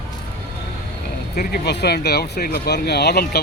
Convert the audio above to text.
Trichy bus stand out சைடில் பாருங்கள், Adam.